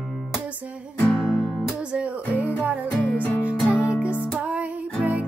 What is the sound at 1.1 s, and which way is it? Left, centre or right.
Music, left.